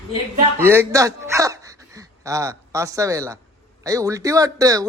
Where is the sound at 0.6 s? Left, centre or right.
Centre.